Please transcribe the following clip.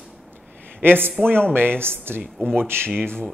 Expõe ao mestre o motivo.